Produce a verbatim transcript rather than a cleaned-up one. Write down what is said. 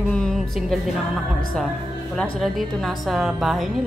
Single din ang anak kong isa. Wala sila dito, nasa bahay nila.